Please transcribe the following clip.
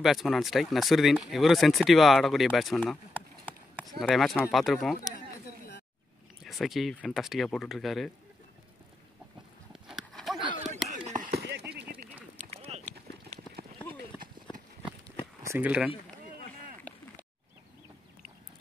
Batsman on strike Nasruddin. இவரும் சென்சிட்டிவாக ஆடக்கூடிய batsman தான். நிறைய மேட்ச் நம்ம பார்த்துருப்போம். எஸ்ஐக்கி ஃபென்டாஸ்டிக்காக போட்டுட்ருக்காரு. Single run.